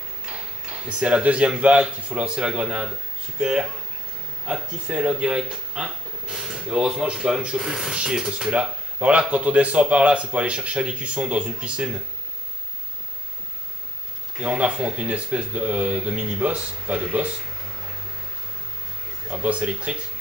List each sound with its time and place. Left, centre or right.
0.2 s a sound: right
0.9 s speech: right
5.8 s a sound: right
6.6 s speech: right
9.3 s speech: right
14.4 s speech: right
19.2 s speech: right